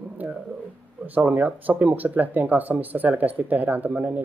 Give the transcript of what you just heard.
solmia sopimukset lehtien kanssa, missä selkeästi tehdään tämmöinen.